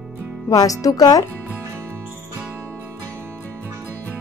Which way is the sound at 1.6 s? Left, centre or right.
Right.